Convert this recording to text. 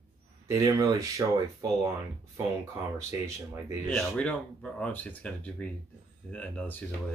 They didn't really show a full-on phone conversation. Like they just... Yeah, we don't... Obviously, it's going to be another season where